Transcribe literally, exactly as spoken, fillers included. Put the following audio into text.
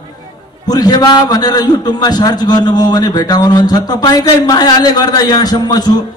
पुर्खेबा भनेर युट्युबमा सर्च गर्नुभयो भने भेटाउनुहुन्छ। तपाईँकै मायाले गर्दा यहाँसम्म छु।